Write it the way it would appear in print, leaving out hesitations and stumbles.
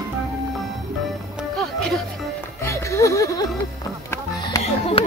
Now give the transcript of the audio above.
Kaget.